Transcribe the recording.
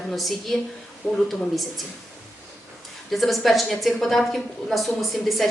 Носії у лютому місяці. Для забезпечення цих видатків на суму 70.